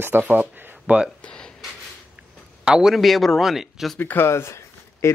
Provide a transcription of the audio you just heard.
Stuff up, but I wouldn't be able to run it just because it